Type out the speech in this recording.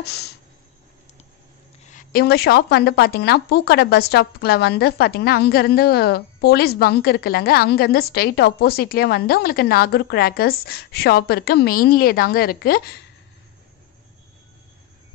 இவங்க ஷாப் வந்து பார்த்தீங்கன்னா பூக்கடை பஸ் ஸ்டாப்பில் வந்து பார்த்தீங்கன்னா அங்கேருந்து போலீஸ் பங்க் இருக்குல்லங்க, அங்கேருந்து ஸ்ட்ரெயிட் ஆப்போசிட்லேயே வந்து உங்களுக்கு நாகூர் கிராக்கர்ஸ் ஷாப் இருக்குது. மெயின்லேயே தாங்க இருக்குது.